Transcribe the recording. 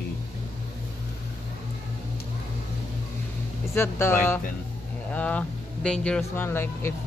Is that the Plankton. Dangerous one? Like if